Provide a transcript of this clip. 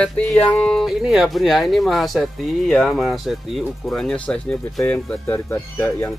Seti yang ini ya Bun ya, ini Mahaseti ya, Mahaseti ukurannya size-nya beda yang dari tadi yang